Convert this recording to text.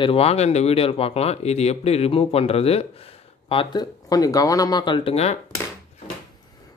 சரி வாங்க இந்த வீடியோவில் பார்க்கலாம் இது எப்படி ரிமூவ் பண்ணுறது. பார்த்து கொஞ்சம் கவனமாக கழட்டுங்க.